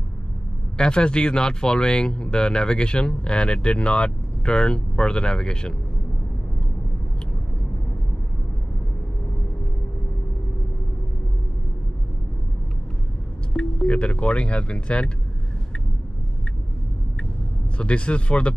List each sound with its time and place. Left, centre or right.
0.7 s speech: centre
13.5 s speech: centre
17.7 s speech: left